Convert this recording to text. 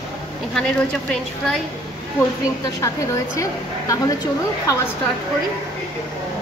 এখানে রয়েছে French fry, cold ড্রিঙ্কটার সাথে রয়েছে। তাহলে চলুন খাওয়া স্টার্ট করি।